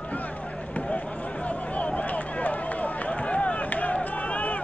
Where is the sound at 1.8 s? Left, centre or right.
Left.